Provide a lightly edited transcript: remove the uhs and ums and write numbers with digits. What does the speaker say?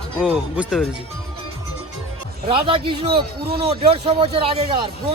ও বুঝতে পেরেছি। রাধা কৃষ্ণ পুরনো 150 বছর আগেকার।